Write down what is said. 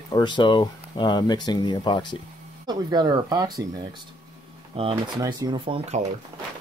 Or so mixing the epoxy. Now that we've got our epoxy mixed, it's a nice uniform color.